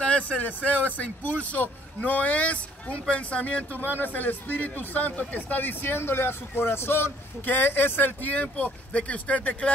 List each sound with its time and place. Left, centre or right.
0.0 s a sound: left
0.7 s speech: left
7.4 s speech: left